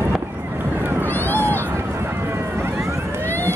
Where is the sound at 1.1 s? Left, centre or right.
Left.